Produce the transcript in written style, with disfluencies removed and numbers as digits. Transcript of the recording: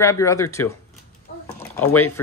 Grab your other two. I'll wait for